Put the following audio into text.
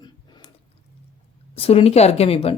సూర్యునికి అర్ఘ్యం ఇవ్వండి.